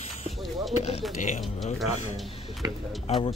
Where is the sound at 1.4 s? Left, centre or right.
Centre.